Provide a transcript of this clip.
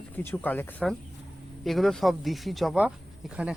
কিছু কালেকশান, এগুলো সব দেশি জবা। এখানে।